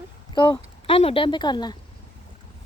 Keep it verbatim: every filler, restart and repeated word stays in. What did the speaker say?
Go. อ่ะหนูเดินไปก่อนนะ